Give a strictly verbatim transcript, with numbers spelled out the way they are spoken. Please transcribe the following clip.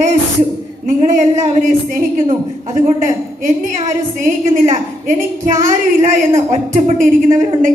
യേശു നിങ്ങളെ എല്ലാവരെയും സ്നേഹിക്കുന്നു. അതുകൊണ്ട് എന്നെ ആരും സ്നേഹിക്കുന്നില്ല, എനിക്കാരുമില്ല എന്ന് ഒറ്റപ്പെട്ടിരിക്കുന്നവരുണ്ടെങ്കിൽ.